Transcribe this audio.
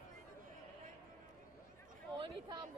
Oni tamo.